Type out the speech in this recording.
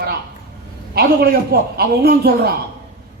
வரான். அது கூட எப்போ அவன் இன்னொன்னு சொல்றான்.